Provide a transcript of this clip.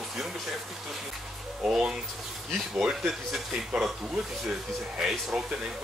Kompostierung beschäftigt. Und ich wollte diese Temperatur, diese Heißrotte nennt